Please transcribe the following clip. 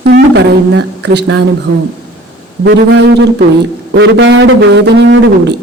ഇന്ന് പറയുന്ന കൃഷ്ണാനുഭവം ഗുരുവായൂരിൽ പോയി ഒരുപാട് വേദനയോടുകൂടി.